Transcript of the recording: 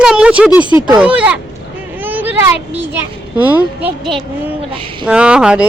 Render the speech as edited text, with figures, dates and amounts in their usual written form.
না, মুছে দিছি তো। নোংরা, নোংরা পিজা। হুম। দেখ দেখ, নোংরা। আহারে।